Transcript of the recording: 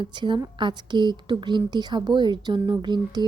ছিলাম আজকে একটু গ্রিন টি খাবো, এর জন্য গ্রিন টি।